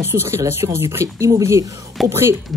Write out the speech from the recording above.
Souscrire l'assurance du prêt immobilier auprès